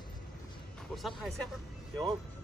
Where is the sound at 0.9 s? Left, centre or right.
Centre.